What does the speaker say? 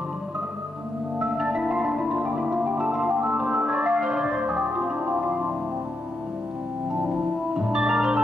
(no speech)